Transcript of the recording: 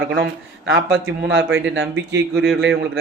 இருக்கணும். 43வது பாயிண்ட், நம்பிக்கைக்குரியவர்களே உங்களுக்கு.